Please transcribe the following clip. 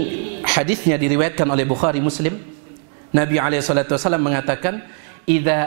Hadisnya diriwayatkan oleh Bukhari Muslim. Nabi alaihi wasallam mengatakan, "Idza